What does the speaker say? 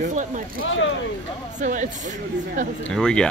Flip my picture. So it's. Here we go.